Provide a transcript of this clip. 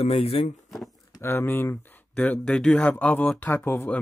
Amazing. I mean, they do have other type of